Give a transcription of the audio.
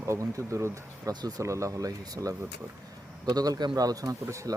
অগণিত দরুদ রাসূল সাল্লাল্লাহু আলাইহি সাল্লামের উপর। গতকালকে আমরা আলোচনা করেছিলাম।